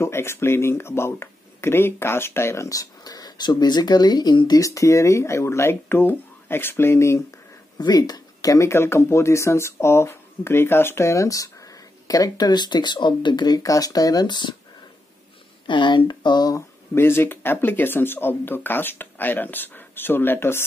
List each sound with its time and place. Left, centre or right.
0.0 s speech: left
7.8 s speech: left
15.6 s speech: left
16.5 s speech: left